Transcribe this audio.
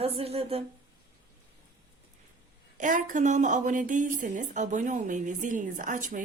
Hazırladım. Eğer kanalıma abone değilseniz abone olmayı ve zilinizi açmayı